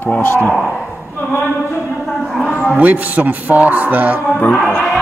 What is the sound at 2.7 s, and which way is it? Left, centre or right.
Speech, right.